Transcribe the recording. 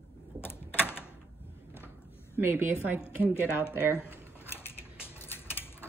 Maybe if I can get out there.